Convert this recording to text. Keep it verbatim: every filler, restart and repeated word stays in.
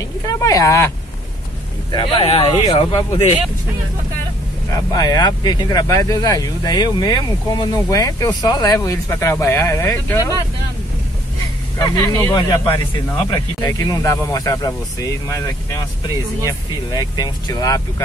Tem que trabalhar. Tem que trabalhar aí, ó, pra poder trabalhar, porque quem trabalha, Deus ajuda. Eu mesmo, como eu não aguento, eu só levo eles pra trabalhar, né? Então, Camilo não gosta de aparecer não, pra aqui. É que não dá pra mostrar pra vocês, mas aqui tem umas presinhas, filé, que tem uns tilápio.